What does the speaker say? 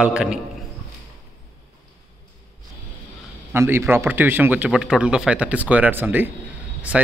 Balcony. And ఈ property విషయంకి వచ్చేపటి టోటల్గా 530 square yards అండి. సైజ్.